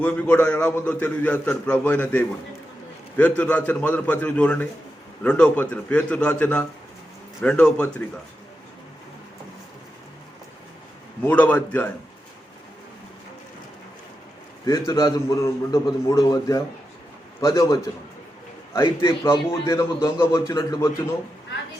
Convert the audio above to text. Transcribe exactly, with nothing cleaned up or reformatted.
భూమి కూడా ఎలా ఉందో తెలియజేస్తాడు ప్రభు అయిన దేవుడు. పేతురు రాసిన మొదటి పత్రిక చూడండి, రెండవ పత్రిక, పేతురు రాసిన రెండవ పత్రిక మూడవ అధ్యాయం. పేతురు రాసిన మూడు- రెండవ పత్రిక మూడవ అధ్యాయం పదవ వచనం. అయితే ప్రభువు దినము దొంగ వచ్చినట్లు వచ్చును.